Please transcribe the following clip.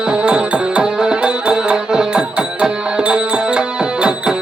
(no speech)